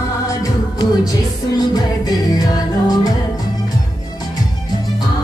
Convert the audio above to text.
Duku Jisun bade alo.